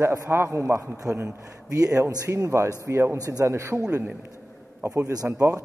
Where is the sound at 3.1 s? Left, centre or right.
Right.